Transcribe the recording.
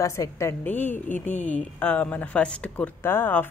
Set అండి. ఇది మన ఫస్ట్ కుర్తా.